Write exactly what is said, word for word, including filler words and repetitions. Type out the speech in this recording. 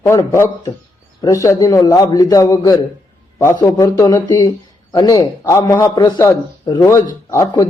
પણ ભક્ત પ્રસાદીનો લાભ લીધા વગર પાછો ફરતો નથી અને આ મહાપ્રસાદ રોજ આખો.